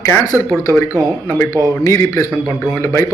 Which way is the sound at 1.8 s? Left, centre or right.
Left.